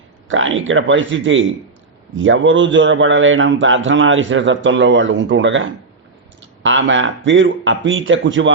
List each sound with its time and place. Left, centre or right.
0.3 s a man's voice: right